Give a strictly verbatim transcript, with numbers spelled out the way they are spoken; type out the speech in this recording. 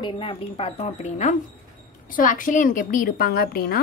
என்ன அப்படின்னு பார்த்தோம் அப்படின்னா, ஸோ ஆக்சுவலி எனக்கு எப்படி இருப்பாங்க அப்படின்னா.